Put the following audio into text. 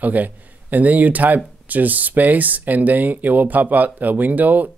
Okay, and then you type just space, and then it will pop out a window.